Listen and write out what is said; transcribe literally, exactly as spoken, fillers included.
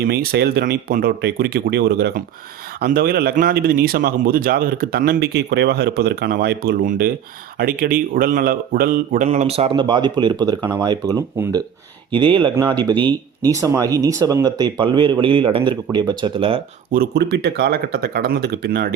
செயல்திறனை போன்றவற்றை குறிக்கக்கூடிய ஒரு கிரகம். அந்த வகையில் லக்னாதிபதி நீசமாகும் போது ஜாதகருக்கு தன்னம்பிக்கை குறைவாக இருப்பதற்கான வாய்ப்புகள் உண்டு. அடிக்கடி உடல்நல உடல் உடல்நலம் சார்ந்த பாதிப்புகள் இருப்பதற்கான வாய்ப்புகளும் உண்டு. இதே லக்னாதிபதி நீசமாகி நீசபங்கத்தை பல்வேறு வழிகளில் அடைந்திருக்கக்கூடிய பட்சத்தில் ஒரு குறிப்பிட்ட காலகட்டத்தை கடந்ததுக்கு பின்னாடி.